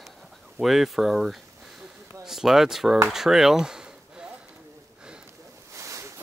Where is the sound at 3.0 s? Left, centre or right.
Centre.